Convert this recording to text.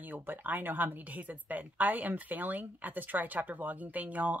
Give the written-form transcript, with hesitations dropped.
You, but I know how many days it's been. I am failing at this try chapter vlogging thing, y'all.